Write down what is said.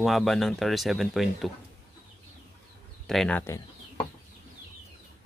Bumaba ng 37.2. Try natin.